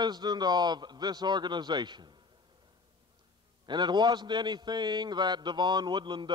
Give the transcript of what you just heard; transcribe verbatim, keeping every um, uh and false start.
President of this organization. And it wasn't anything that Devon Woodland